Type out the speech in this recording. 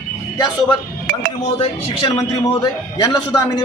त्यासोबत मंत्री महोदय, शिक्षण मंत्री महोदय यांना सुद्धा आम्ही.